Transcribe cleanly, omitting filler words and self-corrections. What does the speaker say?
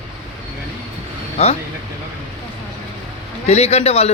తెలియకంటే వాళ్ళు.